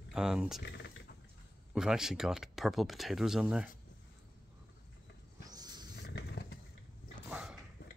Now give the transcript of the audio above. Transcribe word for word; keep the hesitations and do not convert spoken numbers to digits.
And we've actually got purple potatoes in there.